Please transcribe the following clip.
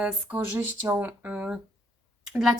Z korzyścią dla